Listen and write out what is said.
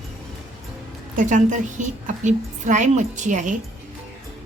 त्याच्यानंतर ही आपली फ्राय मच्छी आहे.